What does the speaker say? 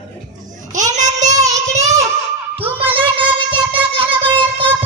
हे नंदे, इकडे. तू मला न विचारता घराबाहेर का?